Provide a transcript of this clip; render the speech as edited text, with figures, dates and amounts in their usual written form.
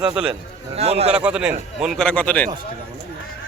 তোলেন, মন করা কত নেন? মন করা কত নেন?